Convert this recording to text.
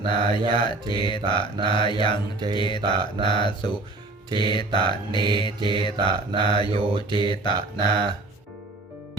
Cetanāyaṃ cetanāsu cetane cetanāyo cetanā.